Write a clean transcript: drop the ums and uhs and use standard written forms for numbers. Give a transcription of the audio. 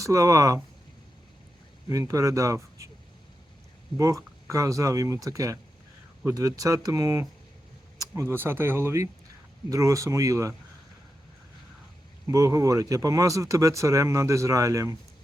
Слова він передав. Бог казав йому таке. У 20 голові 2 Самуїла Бог говорить: "Я помазав тебе царем над Ізраїлем.